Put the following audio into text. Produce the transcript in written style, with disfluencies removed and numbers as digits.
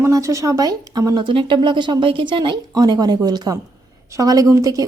কেমন আছো সবাই? আমার নতুন একটা ব্লগে সবাইকে জানাই অনেক অনেক welcome. সকালে ঘুম থেকে